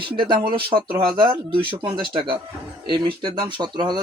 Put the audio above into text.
মেশিনটার দাম হলো 17,250 টাকা। এই মেশিনটার দাম 17,000।